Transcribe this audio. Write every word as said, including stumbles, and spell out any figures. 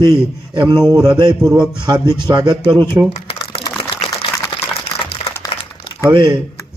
એમનું હું હૃદયપૂર્વક હાર્દિક સ્વાગત કરું છું. હવે.